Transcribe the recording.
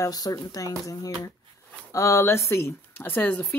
Have certain things in here. Let's see. I says the